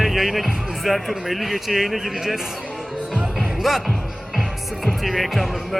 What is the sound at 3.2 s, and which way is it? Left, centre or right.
Music, centre.